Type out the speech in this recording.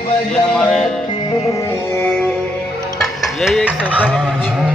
ये हमारे यही एक श्रद्धा का प्रतीक है।